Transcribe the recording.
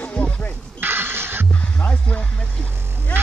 Nice to have met you.